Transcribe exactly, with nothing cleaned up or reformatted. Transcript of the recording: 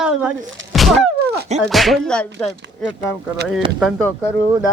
સાહેબ સાહેબ, એક કામ કરો, એ ધંધો કરું.